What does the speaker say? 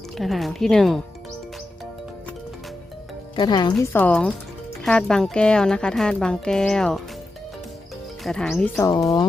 กระถางที่1กระถางที่2ธาตุบางแก้วนะคะธาตุบางแก้ว กระถางที่2